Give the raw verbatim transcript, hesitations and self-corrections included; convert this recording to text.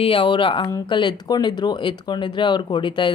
ಅವರ ಅಂಕಲ್ ಎತ್ಕೊಂಡಿದ್ರು, ಎತ್ಕೊಂಡಿದ್ರೆ ಅವ್ರಿಗೆ ಹೊಡಿತಾ.